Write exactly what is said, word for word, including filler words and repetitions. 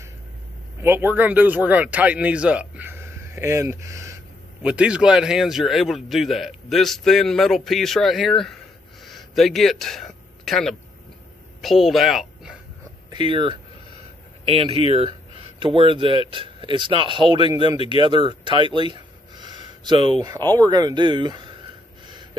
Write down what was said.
What we're gonna do is we're gonna tighten these up. And with these glad hands, you're able to do that. This thin metal piece right here, they get kind of pulled out here and here to where that it's not holding them together tightly. So all we're gonna do